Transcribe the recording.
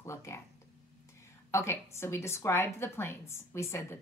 Look at. Okay, so we described the planes. We said that